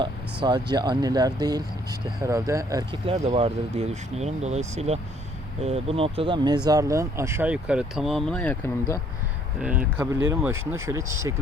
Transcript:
Sadece anneler değil, işte herhalde erkekler de vardır diye düşünüyorum. Dolayısıyla bu noktada mezarlığın aşağı yukarı tamamına yakınında kabirlerin başında şöyle çiçekler.